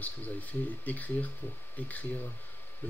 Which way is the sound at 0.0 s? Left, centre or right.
Left.